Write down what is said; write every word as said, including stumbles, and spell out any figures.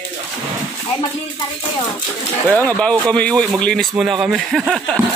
Eh, maglinis na rin kayo. Kaya nga, bago kami iuwi, maglinis muna kami.